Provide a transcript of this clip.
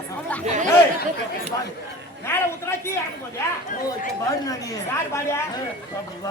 ஏய், பாடு. மேல ஊத்துனா கீழே இறங்கும் போது. ஓ, இப்ப பாடு நானே. யார் பாடு?